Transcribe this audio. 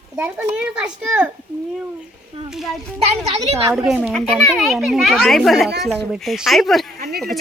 Third game ఏంటంటే ఇవన్నీ ఇట్లా బిల్డింగ్ బ్లాక్స్ లాగా పెట్టేసి ఒక.